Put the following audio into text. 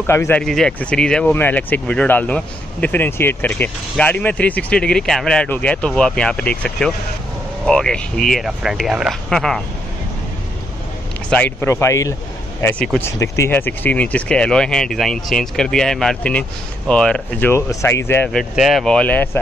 काफ़ी सारी चीज़ें एक्सेसरीज है, वो मैं अलग से एक वीडियो डाल दूँगा डिफरेंशिएट करके। गाड़ी में 360 degree camera add हो गया है, तो वो आप यहाँ पे देख सकते हो। ओके, ये रहा front camera. Side profile ऐसी कुछ दिखती है। 16 इंचेस के एलॉय हैं, डिज़ाइन चेंज कर दिया है मारुति ने, और जो साइज़ है, विड्थ है, वॉल है,